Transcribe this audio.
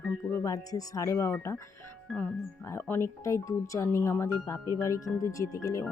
এখন পুরো বাজছে 12:30। আর অনেকটাই দূর জার্নি আমাদের বাপের বাড়ি কিন্তু যেতে গেলে।